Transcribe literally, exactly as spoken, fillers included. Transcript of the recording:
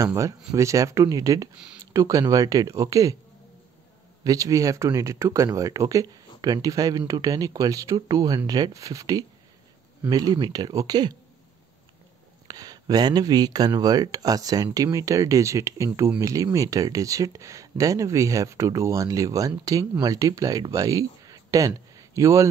Number which have to needed to convert it, okay, which we have to needed to convert, okay. twenty-five into ten equals to two hundred fifty millimeter, okay. When we convert a centimeter digit into millimeter digit, then we have to do only one thing, multiplied by ten. You all